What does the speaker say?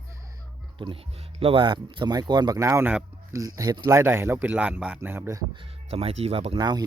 ตัวนี้ ลาวว่าสมัยก่อนบักนาวนะครับ เฮ็ดรายได้ให้ลาวเป็นล้านบาทนะครับเด้อ สมัยที่ว่าบักนาวฮิต